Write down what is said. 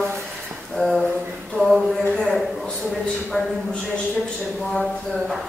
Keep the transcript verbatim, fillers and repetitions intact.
To, jaké osoby případně může ještě předvolat.